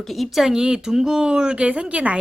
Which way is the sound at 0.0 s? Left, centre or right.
Centre.